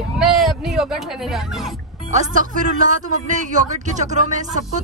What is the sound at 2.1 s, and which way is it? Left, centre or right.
Speech, right.